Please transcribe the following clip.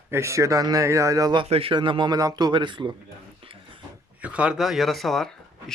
Eşhedü en la ilahe illallah ve eşhedü enne Muhammeden abduhu ve resulü. Yukarıda yarasa var.